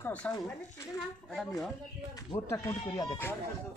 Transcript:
ସାହୁ, ଏଟା ନିଅ, ଭୋଟଟା କୋଉଠି କରିବା ଦେଖ।